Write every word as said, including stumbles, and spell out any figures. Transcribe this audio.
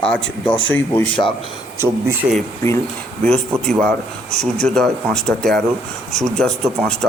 আজ দশই বৈশাখ, চব্বিশে এপ্রিল, বৃহস্পতিবার, সূর্যোদয় পাঁচটা তেরো, সূর্যাস্ত পাঁচটা।